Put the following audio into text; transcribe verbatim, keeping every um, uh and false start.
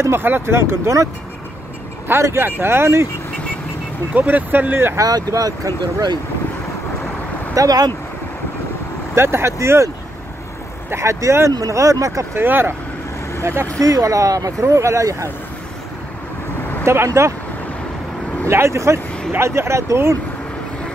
ما خلصت دانكن دونت هرجع تاني من كوبري ستانلي لحد بقى اسكندر إبراهيم. طبعا ده تحديين، تحديين من غير مركب سيارة، لا تاكسي ولا مشروع ولا اي حاجة. طبعا ده اللي عايز يخش واللي عايز يحرق الدهون.